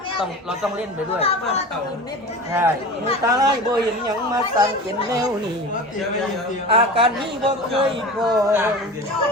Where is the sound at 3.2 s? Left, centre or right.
Centre.